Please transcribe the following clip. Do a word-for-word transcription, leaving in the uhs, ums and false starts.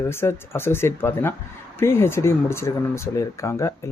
Research associate பார்த்தீங்கன்னா PhD முடிச்சிருக்கணும்னு சொல்லியிருக்காங்க.